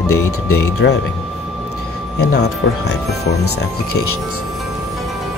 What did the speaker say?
Day-to-day driving, and not for high-performance applications.